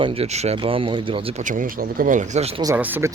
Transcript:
Będzie trzeba, moi drodzy, pociągnąć nowy kabelek. Zresztą zaraz sobie